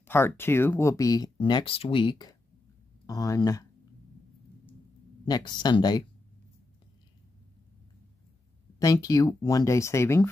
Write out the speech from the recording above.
Part 2 will be next week on next Sunday. Thank you, One Day Saving,